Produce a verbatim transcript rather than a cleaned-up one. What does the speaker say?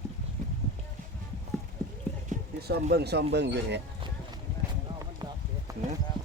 ที่ซ่อมเบิ้งซ่อมเบิ้งอยู่แท้ หือ